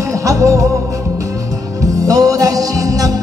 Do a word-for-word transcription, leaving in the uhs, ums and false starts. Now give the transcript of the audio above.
하고 또다시.